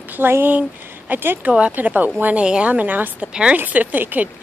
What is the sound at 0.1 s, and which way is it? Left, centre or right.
Speech, right.